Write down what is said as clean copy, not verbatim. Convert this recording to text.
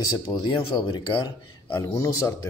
Se podían fabricar algunos artefactos.